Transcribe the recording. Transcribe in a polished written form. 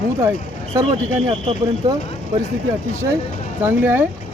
Booth आहेत, सर्व ठिकाणी आत्तापर्यंत परिस्थिती अतिशय चांगली आहे.